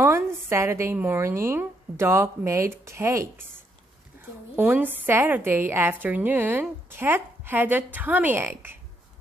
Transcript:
On Saturday morning, dog made cakes. On Saturday afternoon, cat had a tummy ache.